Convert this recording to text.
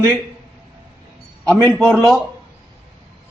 అమీన్పూర్లో.